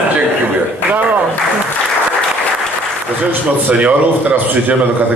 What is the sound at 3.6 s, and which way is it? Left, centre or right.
A man's voice, right.